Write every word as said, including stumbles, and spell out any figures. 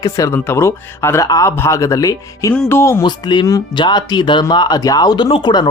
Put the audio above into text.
ಸೇರಿದಂಥವರು. ಆದರೆ ಆ ಭಾಗದಲ್ಲಿ ಹಿಂದೂ, ಮುಸ್ಲಿಂ, ಜಾತಿ, ಧರ್ಮ ಅದ್ಯಾವುದನ್ನೂ ಕೂಡ.